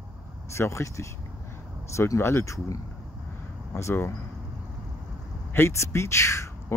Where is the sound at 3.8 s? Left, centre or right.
Left.